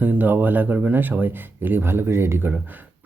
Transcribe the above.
কিন্তু অবহেলা করবে না, সবাই এগুলি ভালো করে রেডি করো।